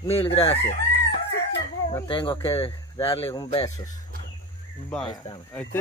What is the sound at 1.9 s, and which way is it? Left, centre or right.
Speech, centre.